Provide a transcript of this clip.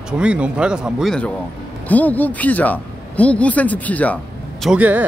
조명이 너무 밝아서 안 보이네 저거. 99 피자, 99센트 피자. 저게.